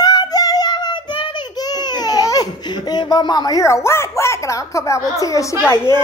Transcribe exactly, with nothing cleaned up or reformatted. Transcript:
Daddy, I won't do it again. And my mama hear a whack, whack, and I'll come out with tears. She's like, yeah.